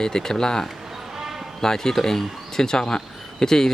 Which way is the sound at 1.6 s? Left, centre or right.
Centre.